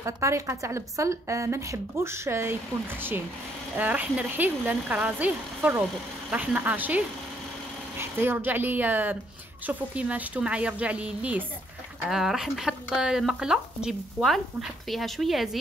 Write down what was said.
الطريقة تاع البصل ما نحبوش يكون خشين، راح نرحيه ولا نكرازيه في الروبو، راح ناشيه حتى يرجع لي. شوفوا كيما شفتوا معايا يرجع لي lisse. راح نحط مقلة، نجيب poêle ونحط فيها شوية زيت.